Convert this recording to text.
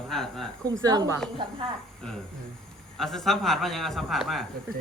ภาษณ์มา คุมเซิงบ่ สัมภาษณ์ เออ เอาสัมภาษณ์มาหยัง เอาสัมภาษณ์มา